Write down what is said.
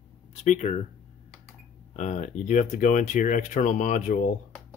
speaker, you do have to go into your external module.